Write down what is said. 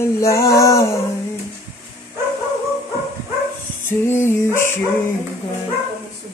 Life. See you.